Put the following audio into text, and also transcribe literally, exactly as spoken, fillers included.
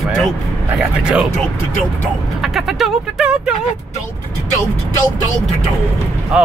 Man. Dope. I got the dope. Dope, the dope, dope. I got the dope, the dope, dope. Dope, the dope, the dope, dope, the dope. Oh.